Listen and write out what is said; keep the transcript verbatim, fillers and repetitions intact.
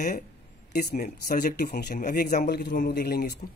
है इसमें surjective function में। अभी एग्जांपल के थ्रू हम लोग देख लेंगे इसको।